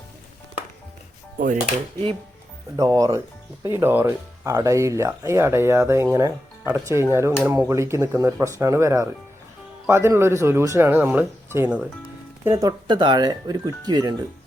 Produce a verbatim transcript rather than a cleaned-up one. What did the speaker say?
ഊരിയിട്ട് ഈ ഡോറ്, ഇപ്പോൾ ഈ ഡോറ് അടയില്ല. ഈ അടയാതെ ഇങ്ങനെ അടച്ചു കഴിഞ്ഞാലും ഇങ്ങനെ മുകളിലേക്ക് നിൽക്കുന്ന ഒരു പ്രശ്നമാണ് വരാറ്. അപ്പോൾ അതിനുള്ളൊരു സൊല്യൂഷനാണ് നമ്മൾ ചെയ്യുന്നത്. പിന്നെ തൊട്ട് താഴെ ഒരു കുറ്റി വരുന്നുണ്ട്.